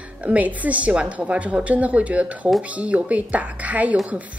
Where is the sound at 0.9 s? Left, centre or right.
Right.